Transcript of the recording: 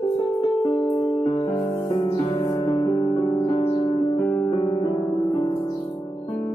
(no speech)